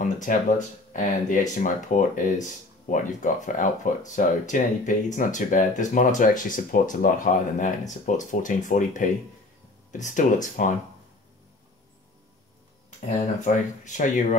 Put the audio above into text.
On the tablet, and the HDMI port is what you've got for output. So 1080p, it's not too bad. This monitor actually supports a lot higher than that, and it supports 1440p, but it still looks fine. And if I show you